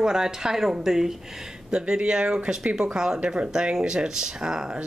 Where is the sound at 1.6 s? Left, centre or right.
Right.